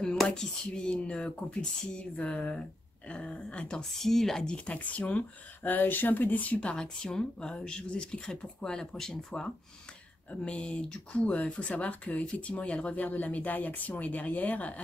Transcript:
Moi qui suis une compulsive intensive, addict Action, je suis un peu déçue par Action. Je vous expliquerai pourquoi la prochaine fois. Mais du coup, il faut savoir qu'effectivement, il y a le revers de la médaille, Action est derrière.